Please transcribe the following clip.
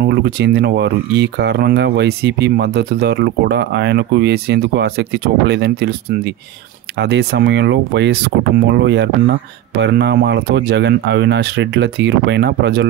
కర్నూలుకు చెందిన వారు. ఈ కారణంగా వైసీపీ మద్దతుదారులు కూడా ఆయనకు వేసేందుకు ఆసక్తి చూపలేదని తెలుస్తోంది. అదే సమయంలో వైఎస్ కుటుంబంలో ఏర్పడిన పరిణామాలతో జగన్, అవినాష్ రెడ్డిల తీరుపైనా ప్రజల్లో.